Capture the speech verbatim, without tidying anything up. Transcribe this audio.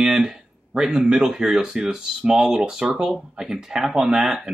And right in the middle here, you'll see this small little circle. I can tap on that and